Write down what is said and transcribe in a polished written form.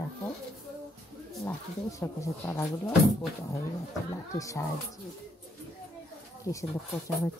দেখো লাঠি দিয়ে শোকেসের তলাগুলো পোছা হয়ে যাচ্ছে লাঠির সাহায্যে। কী সুন্দর পোছা হচ্ছে।